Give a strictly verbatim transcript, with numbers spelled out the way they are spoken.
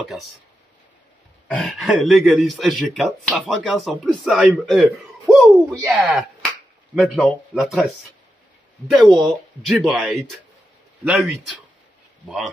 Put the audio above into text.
Fracasse. Legalis S G quatre, ça fracasse, en plus ça rime. Eh, wouh, yeah. Maintenant, la tresse. Dewa G-Bright, la huit. Brun.